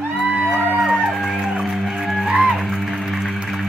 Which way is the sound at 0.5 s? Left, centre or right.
Centre.